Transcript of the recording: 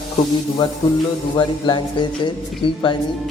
খুবই দুবার তুললো, দুবারই ব্ল্যাঙ্ক পেয়েছে, কিছুই পায়নি।